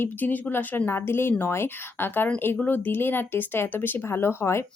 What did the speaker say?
জিনিসগুলো আসলে না দিলেই নয়, কারণ এগুলো দিলেই না টেস্টটা এত বেশি ভালো হয়।